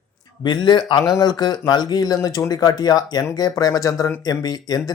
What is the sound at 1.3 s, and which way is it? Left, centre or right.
Speech, left.